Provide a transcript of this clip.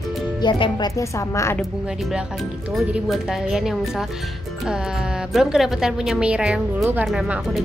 Ya template-nya sama, ada bunga di belakang gitu. Jadi buat kalian yang misal belum kedapatan punya Meira yang dulu, karena emang aku udah